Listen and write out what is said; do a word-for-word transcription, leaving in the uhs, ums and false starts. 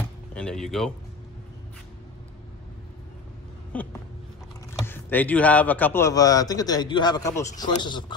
And there you go. Hmm. They do have a couple of, uh, I think they do have a couple of choices of